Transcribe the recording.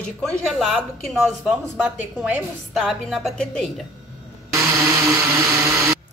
De congelado que nós vamos bater com Hemostabe na batedeira.